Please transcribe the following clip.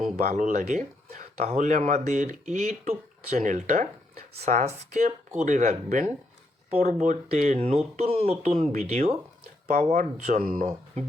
ভালো লাগে তাহলে আমাদের ইউটিউব চ্যানেলটা সাবস্ক্রাইব করে রাখবেন পরবর্তী নতুন নতুন ভিডিও পাওয়ার জন্য।